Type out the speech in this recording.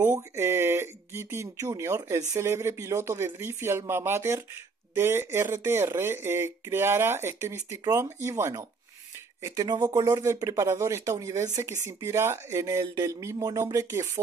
Doug Gittin Jr., el célebre piloto de drift y alma mater de RTR, creara este Mystichrome. Y bueno, este nuevo color del preparador estadounidense que se inspira en el del mismo nombre que